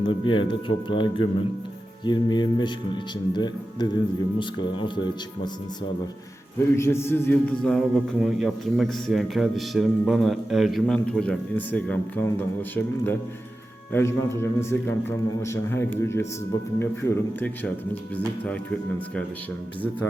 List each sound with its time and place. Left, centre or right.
0.0 s speech: left
6.7 s a man's voice: centre